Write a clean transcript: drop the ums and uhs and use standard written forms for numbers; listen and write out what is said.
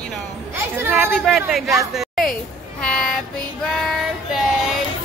You know. Happy birthday, Justice. Hey, happy birthday.